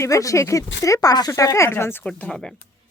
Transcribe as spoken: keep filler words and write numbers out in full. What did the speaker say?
নেবেন, সেক্ষেত্রে পাঁচশো টাকা অ্যাডভান্স করতে হবে।